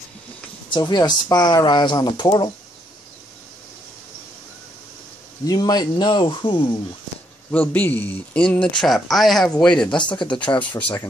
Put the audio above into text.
So if we have Spyrise on the portal, you might know who will be in the trap. I have waited. Let's look at the traps for a second.